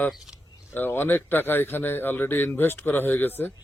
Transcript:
অনেক টাকা এখানে অলরেডি ইনভেস্ট করা হয়ে গেছে।